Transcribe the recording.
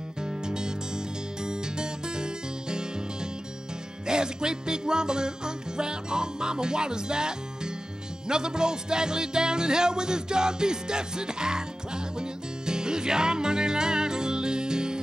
There's a great big rumbling underground. Oh, mama, what is that? Nothing but old Stagley down in hell with his John B. Stetson hat. Cry when you lose your money, learn to lose.